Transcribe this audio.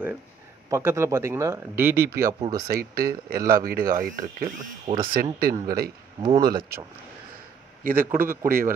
பக்கத்தில் பார்த்தீங்கன்னா DTP approved site, எல்லா வீடு ஆகிட்டுருக்கு. ஒரு சென்ட்டின் விலை 3 லட்சம். இது கொடுக்கக்கூடிய விலை.